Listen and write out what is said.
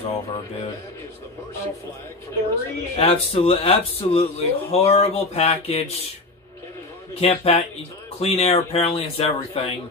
Over, dude. Absolutely, absolutely horrible package. Can't pack. Clean air apparently is everything.